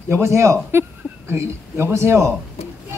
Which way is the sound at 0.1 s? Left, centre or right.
Right.